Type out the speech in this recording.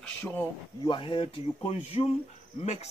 Sure you are healthy. You consume, make.